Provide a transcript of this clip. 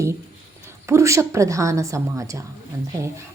ಪುರುಷ ಪ್ರಧಾನ ಸಮಾಜ ಅಂದರೆ.